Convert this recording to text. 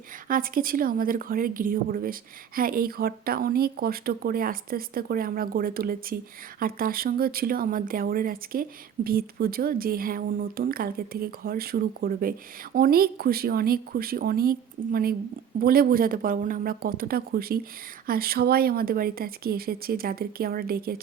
আজকে ছিল আমাদের ঘরের গৃহপ্রবেশ। হ্যাঁ, এই ঘরটা অনেক কষ্ট করে আস্তে আস্তে করে আমরা গড়ে তুলেছি। আর তার সঙ্গেও ছিল আমার দেওরের আজকে ভিত পুজো, যে হ্যাঁ ও নতুন কালকে থেকে ঘর শুরু করবে। অনেক খুশি, অনেক খুশি, অনেক মানে বলে বোঝাতে পারবো না আমরা কতটা খুশি। আর সবাই আমাদের বাড়িতে আজকে এসেছে, যাদেরকে আমরা ডেকেছি।